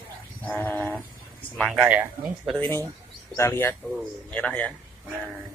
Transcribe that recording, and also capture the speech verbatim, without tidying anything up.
Nah, semangka ya. Ini seperti ini. Kita lihat, uh, merah ya. Nah.